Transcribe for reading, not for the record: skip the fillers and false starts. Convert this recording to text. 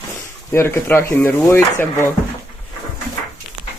Ярка трохи нервується, бо.